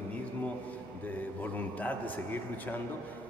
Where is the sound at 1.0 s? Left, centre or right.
Left.